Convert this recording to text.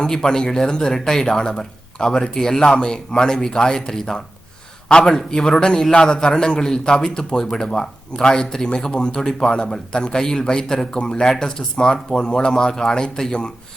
வங்கி பணியிலிருந்து ரிட்டையர்ட் ஆனவர். அவருக்கு எல்லாமே மனைவி காயத்ரி தான். அவள் இவருடன் இல்லாத தருணங்களில் தவித்து போய்விடுவார். காயத்ரி மிகவும் துடிப்பானவள். தன் கையில் வைத்திருக்கும் latest smart phone மூலமாக அனைத்தையும்